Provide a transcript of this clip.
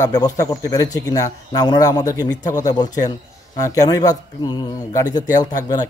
ব্যবস্থা করতে পেরেছে কিনা, না ওনারা আমাদেরকে মিথ্যা কথা বলছেন, কেনই বা গাড়িতে তেল থাকবে না।